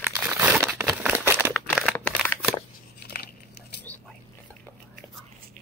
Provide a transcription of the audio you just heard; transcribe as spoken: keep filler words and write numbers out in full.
Let me just wipe the blood off.